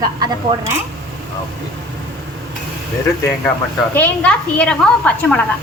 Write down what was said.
அதை போடுறேன். ஓகே. வெறும் தேங்காய் மட்டும். தேங்காய், சீரகம், பச்சை மிளகா.